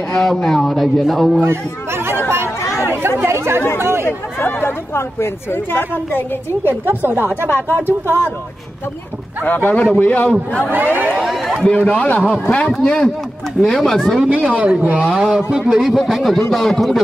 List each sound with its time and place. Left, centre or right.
0.1 s speech: centre
2.9 s speech: right
4.5 s a woman's voice: left
6.9 s speech: right
7.4 s a woman's voice: left
9.7 s a man's voice: left
10.7 s speech: right
11.6 s a man's voice: left; by 14.2 s centre
14.2 s a woman's voice: right
15.1 s speech: centre
16.0 s speech: centre